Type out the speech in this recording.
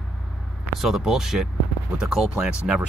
So the bullshit with the coal plants never